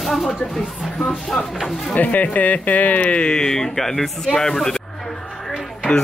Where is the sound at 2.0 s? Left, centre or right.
Left.